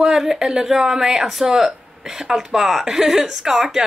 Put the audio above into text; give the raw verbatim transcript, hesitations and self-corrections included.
Eller rör mig, alltså allt bara skakar.